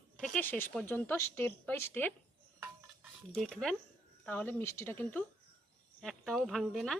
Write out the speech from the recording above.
থেকে শেষ পর্যন্ত step by step দেখবেন, তাহলে মিষ্টিটা কিন্তু একটাও ভাঙবে না।